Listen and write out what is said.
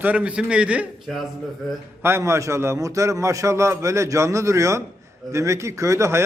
Muhtarım isim neydi? Kazım Efe. Hay maşallah. Muhtarım maşallah böyle canlı duruyorsun. Demek ki köyde hayat.